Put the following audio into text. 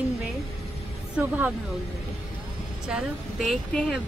में सुबह में होंगे। चलो देखते हैं।